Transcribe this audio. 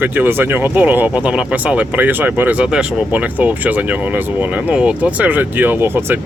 Хотіли за нього дорого, а потім написали: "Приїжджай, бери за дешево, бо ніхто взагалі за нього не дзвонить". Ну от, оце вже діалог, оце.